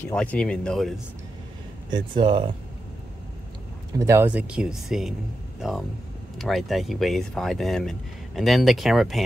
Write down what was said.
Like, didn't even notice. It's but that was a cute scene, right, that he waves by them, and then the camera.